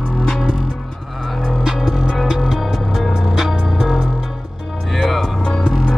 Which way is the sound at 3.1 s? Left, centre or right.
Centre.